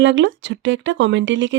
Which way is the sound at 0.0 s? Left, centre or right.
Right.